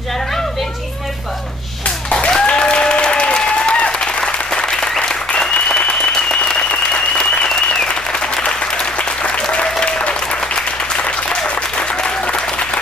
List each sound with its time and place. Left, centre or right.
2.2 s applause: left
8.4 s applause: left